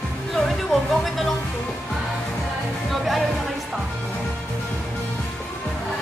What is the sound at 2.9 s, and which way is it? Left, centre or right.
Music, centre.